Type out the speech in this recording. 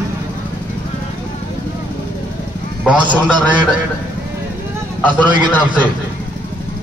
बहुत सुंदर रेड असरोई की तरफ से।